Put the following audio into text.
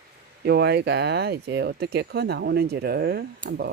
요 아이가 이제 어떻게 커 나오는지를 한번.